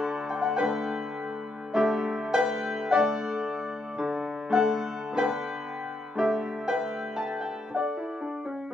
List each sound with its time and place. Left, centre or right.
0.0 s music: centre